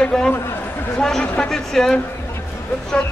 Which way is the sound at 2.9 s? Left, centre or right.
Left.